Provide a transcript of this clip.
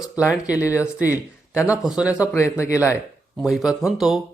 Plant केलेले असतील, त्यांना फसवण्याचा प्रयत्न केलाय. महिपत म्हणतो.